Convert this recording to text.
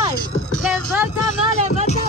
Levanta a mão, levanta.